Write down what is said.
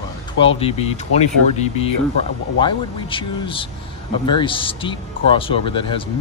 12 dB, 24 dB. Sure. Why would we choose a very steep crossover that has